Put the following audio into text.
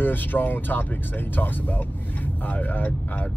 Strong topics that he talks about. I